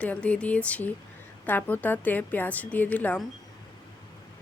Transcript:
তেল দিয়ে দিয়েছি। তারপর তাতে পেঁয়াজ দিয়ে দিলাম।